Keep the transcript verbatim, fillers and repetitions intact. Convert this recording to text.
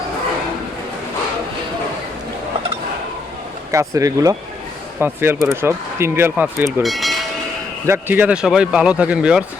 কাছের এগুলো পাঁচ রিয়াল করে সব, তিন রিয়াল পাঁচ রিয়াল করে। যাক ঠিক আছে, সবাই ভালো থাকেন ভিউয়ার্স।